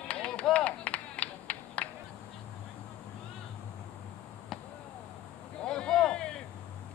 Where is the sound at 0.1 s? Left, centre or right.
Centre.